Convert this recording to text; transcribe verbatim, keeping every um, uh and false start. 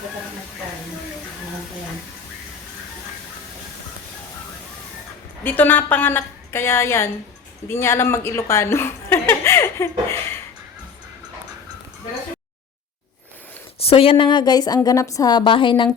Dito na panganak kaya yan. Hindi niya alam mag-Ilocano. So yan na nga guys, ang ganap sa bahay ng